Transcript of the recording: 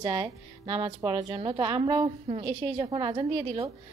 যায় নামাজ পড়ার জন্য। তো আমরাও এসেই যখন আজান দিয়ে দিল,